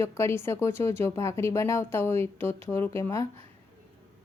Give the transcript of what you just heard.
કરી શકો છો. જો ભાખરી બનાવતા હોય તો થોડુંક એમાં.